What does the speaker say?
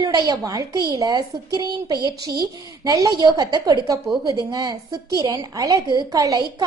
உங்களுடைய வாழ்க்கையில சுக்கிரனின் பெயர்ச்சி நல்ல யோகத்தை கொடுக்க போகுதுங்க. சுக்கிரன் அழகு, கலை,